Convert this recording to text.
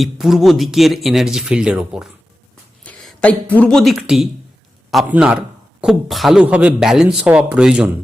পূর্ব দিকের এনার্জি ফিল্ডের ওপর। তাই পূর্ব দিকটি আপনার খুব ভালোভাবে ব্যালেন্স হওয়া প্রয়োজন।